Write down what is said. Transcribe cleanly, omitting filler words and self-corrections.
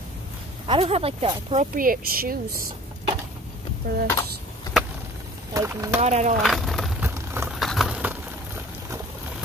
I don't have like the appropriate shoes for this. Like, not at all.